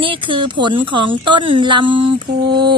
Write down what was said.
นี่คือผลของต้นลำพู